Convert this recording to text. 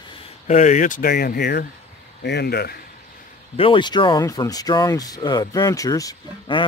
Hey, it's Dan here, and Billy Strong from Strong's Adventures.